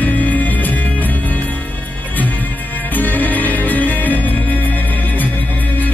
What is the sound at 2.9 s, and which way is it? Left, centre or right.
Music, left.